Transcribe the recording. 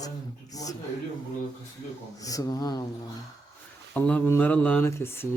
Aynen tutmazsa ölüyorum, burada kasılıyor komple. Subhanallah. Allah bunlara lanet etsin.